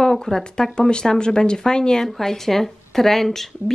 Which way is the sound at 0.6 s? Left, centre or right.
Left.